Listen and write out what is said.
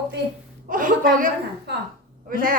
ติ โอ้กองเยอะ พ่อ เอาไปใช้